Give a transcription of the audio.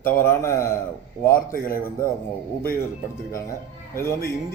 தவறான வார்த்தைகளை வந்து அவங்க உபயோகப்படுத்தியிருக்காங்க. இது வந்து இந்திய.